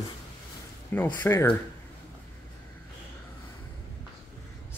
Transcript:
No fair.